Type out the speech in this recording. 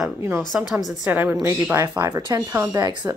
You know, sometimes instead I would maybe buy a 5 or 10 pound bag so that